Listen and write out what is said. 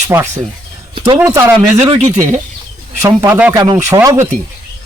Percent, তবু তারা মেজরিটিতে সম্পাদক এবং সভাপতি।